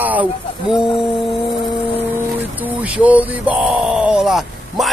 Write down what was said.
Muito show de bola!